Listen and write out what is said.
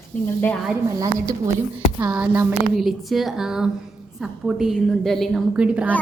നിങ്ങളുടെ ആരുമല്ലാഞ്ഞിട്ട് പോലും നമ്മളെ വിളിച്ച് സപ്പോർട്ട് ചെയ്യുന്നുണ്ട്, അല്ലെങ്കിൽ നമുക്ക് വേണ്ടി.